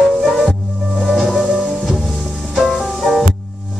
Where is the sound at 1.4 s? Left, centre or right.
Centre.